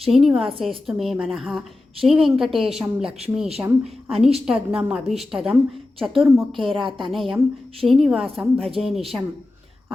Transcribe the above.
ಶ್ರೀನಿವಾಸೇಸ್ತು ಮೇ ಮನಃ. ಶ್ರೀವೆಂಕಟೇಶಂ ಲಕ್ಷ್ಮೀಶಂ ಅನಿಷ್ಟಘ್ನಂ ಅಭೀಷ್ಟದಂ ಚತುರ್ಮುಖೇರ ತನಯಂ ಶ್ರೀನಿವಾಸಂ ಭಜೇನಿಶಂ.